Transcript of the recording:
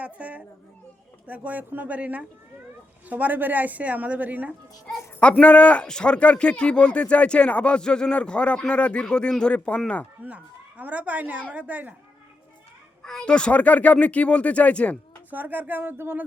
আছে, দেখো এখনো বেরি না, সবারই বেরিয়ে আসছে, আমাদের বেরি না। আপনারা সরকারকে কি বলতে চাইছেন? আবাস যোজনার ঘর আপনারা দীর্ঘদিন ধরে পান না। না, আমরা পাই না, আমরা দেয় না। তো সরকারকে আপনি কি বলতে চাইছেন? সরকারকে আমরা মনে।